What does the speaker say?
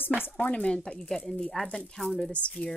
Christmas ornament that you get in the advent calendar this year.